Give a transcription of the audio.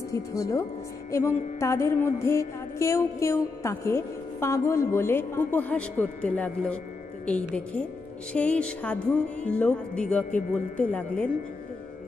উপস্থিত হল এবং তাদের মধ্যে কেউ কেউ তাকে পাগল বলে উপহাস করতে লাগল। এই দেখে সেই সাধু লোকদিগকে বলতে লাগলেন।